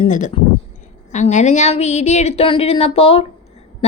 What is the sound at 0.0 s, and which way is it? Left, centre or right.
A woman's voice, left.